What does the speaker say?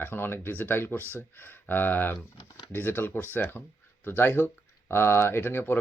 এখন অনেক ডিজিটাল করছে এখন। তো যাই হোক, এটা নিয়ে পরে।